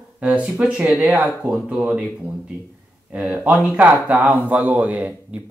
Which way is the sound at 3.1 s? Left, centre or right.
Centre.